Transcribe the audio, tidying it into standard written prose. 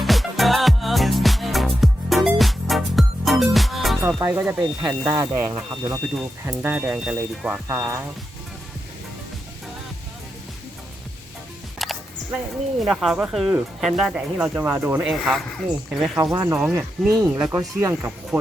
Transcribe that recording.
ต่อไปก็จะเป็นแพนด้าแดงนะครับ เดี๋ยวเราไปดูแพนด้าแดงกันเลยดีกว่าครับ และนี่นะครับก็คือแพนด้าแดงที่เราจะมาดูนั่นเองครับ นี่เห็นไหมครับว่าน้องเนี่ยนิ่งแล้วก็เชื่องกับคน